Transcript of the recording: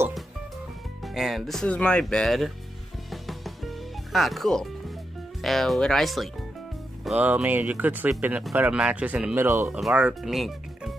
And this is my bed. Ah, cool. So, where do I sleep? Well, I mean, you could sleep in, put a mattress in the middle of our, I mean,